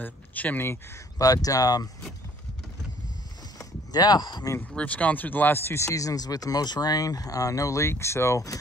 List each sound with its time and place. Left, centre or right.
0.0 s speech: left
1.1 s speech: left
3.5 s speech: left
4.7 s speech: left
5.8 s speech: left
7.8 s speech: left